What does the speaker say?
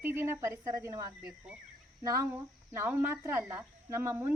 ಪ್ರತಿದಿನ ಪರಿಸರ ದಿನವಾಗಬೇಕು. ನಾವು ಮಾತ್ರ ಅಲ್ಲ, ನಮ್ಮ.